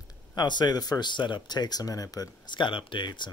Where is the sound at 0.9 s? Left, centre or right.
Left.